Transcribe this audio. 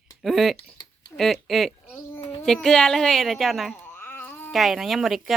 เอ้ย เอ้ยเอ้ย จะเกลือเลยเฮ้ยนะเจ้านะ ไก่นะยังบ่ได้เกลือ